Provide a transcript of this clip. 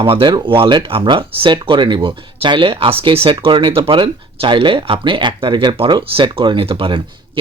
আমাদের ওয়ালেট আমরা সেট করে নিব। চাইলে আজকেই সেট করে নিতে পারেন, চাইলে আপনি 1 তারিখের পরেও সেট করে নিতে পারেন।